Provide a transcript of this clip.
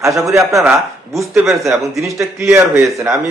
আশা করি আপনারা বুঝতে পেরেছেন এবং জিনিসটা ক্লিয়ার হয়েছেন। আমি